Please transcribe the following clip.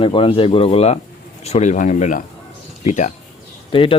মনে করেন যে গরুগুলা শরীর ভাঙবে না পিটা। তো এটা।